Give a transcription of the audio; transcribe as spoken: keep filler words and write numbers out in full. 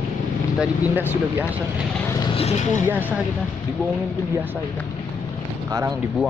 Kita dipindah sudah biasa, ditipu biasa kita, dibohongin pun biasa kita. Sekarang dibuang.